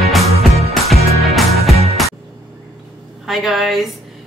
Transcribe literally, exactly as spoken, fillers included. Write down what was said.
Hi guys.